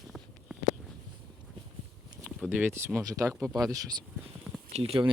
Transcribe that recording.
Подивитись, може, так попаде щось. Тільки вони.